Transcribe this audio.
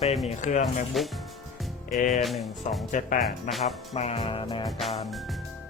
เป้มีเครื่อง MacBook A1278 นะครับ มาในอาการ